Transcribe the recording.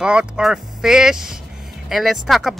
About our fish, and let's talk about.